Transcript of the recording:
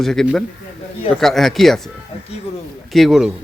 বুঝে কিনবেন। তো হ্যাঁ, কি আছে, কি গরু?